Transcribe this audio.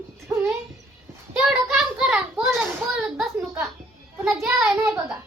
तुम्ही तेवढं काम करा, बोलत बोलत बसू नका, पुन्हा जेवाय नाही बघा.